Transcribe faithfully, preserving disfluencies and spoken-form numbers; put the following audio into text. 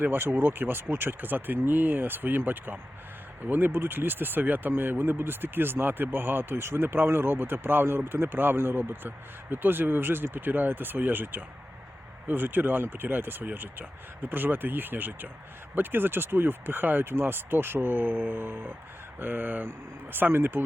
Ваші уроки вас учать казати "ні" своїм батькам. Вони будуть лізти з советами, вони будуть стільки знати багато, і що ви неправильно робите, правильно робите, неправильно робите. Відтоді ви в житті потеряєте своє життя. Ви в житті реально потеряєте своє життя. Ви проживете їхнє життя. Батьки зачастую впихають в нас то, що е, самі не.